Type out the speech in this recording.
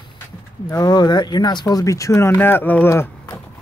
No, that you're not supposed to be chewing on that, Lola.